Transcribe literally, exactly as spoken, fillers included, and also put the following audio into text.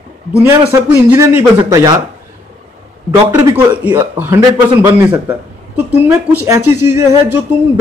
दुनिया में सबको इंजीनियर नहीं बन सकता यार, डॉक्टर भी कोई हंड्रेड परसेंट बन नहीं सकता। तो तुम में कुछ ऐसी चीजें हैं जो तुम।